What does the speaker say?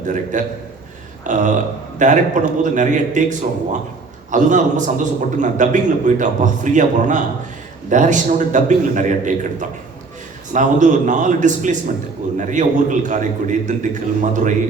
Director. Direct பண்ணும்போது நிறைய tax வாங்குவான். அதுதான் ரொம்ப சந்தோஷப்பட்டு நான் டப்பிங்கில் போயிட்டு அப்பா ஃப்ரீயாக போனேன்னா டைரக்ஷனோட டப்பிங்கில் நிறைய டேக் எடுத்தான். நான் வந்து ஒரு 4 டிஸ்பிளேஸ்மெண்ட், ஒரு நிறைய ஊர்கள், காரைக்குடி, திண்டுக்கல், மதுரை,